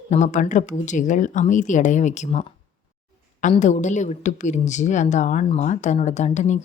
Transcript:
நம்ம பண்ணுற பூஜைகள் அமைதி அடைய வைக்குமா. அந்த உடலை விட்டு பிரிஞ்சு அந்த ஆன்மா தன்னோட தண்டனை.